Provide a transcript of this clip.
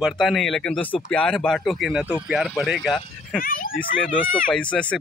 बढ़ता नहीं, लेकिन दोस्तों प्यार बांटोगे ना तो प्यार बढ़ेगा। इसलिए दोस्तों पैसा से।